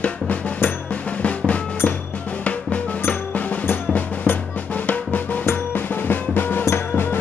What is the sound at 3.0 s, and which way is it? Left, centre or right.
Drum, left.